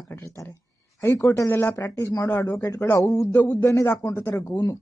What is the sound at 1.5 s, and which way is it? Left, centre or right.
Speech, left.